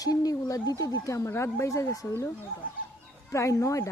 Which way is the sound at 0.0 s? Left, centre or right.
Left.